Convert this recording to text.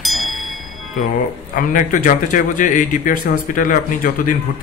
তো আমরা একটু জানতে চাইবো যে এই ডিপিআরসি হসপিটালে আপনি যতদিন ভর্তি